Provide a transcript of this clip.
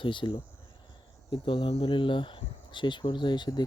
হয়েছিল। কিন্তু আলহামদুলিল্লাহ শেষ পর্যায়ে এসে।